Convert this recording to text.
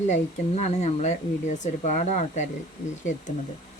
ലൈക്കിൽ നിന്നാണ് നമ്മളെ വീഡിയോസ് ഒരുപാട് ആൾക്കാരിലേക്ക് എത്തുന്നത്.